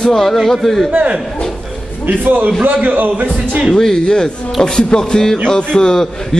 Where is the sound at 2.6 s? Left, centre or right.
Right.